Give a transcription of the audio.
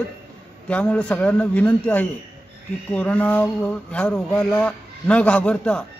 त्यामुळे सगळ्यांना विनंती आहे की कोरोना ह्या रोगाला न घाबरता.